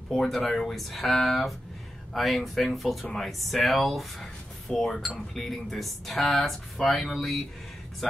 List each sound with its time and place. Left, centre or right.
0.1 s speech: centre